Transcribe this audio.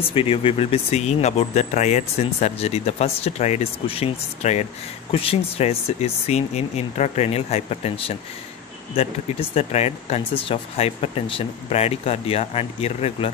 This video we will be seeing about the triads in surgery. The first triad is Cushing's triad. Cushing's triad is seen in intracranial hypertension. That it is the triad consists of hypertension, bradycardia and irregular